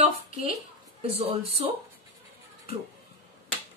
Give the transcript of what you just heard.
Of k is also true.